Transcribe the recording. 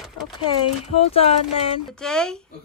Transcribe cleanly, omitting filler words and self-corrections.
Okay, hold on then. Today?